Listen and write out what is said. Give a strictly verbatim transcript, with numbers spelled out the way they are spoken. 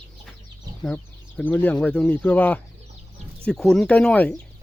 นะครับเพิ่นมาเลี้ยงไว้ตรงนี้เพื่อว่า สิขุนไก่น้อย